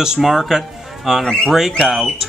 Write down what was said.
This market on a breakout.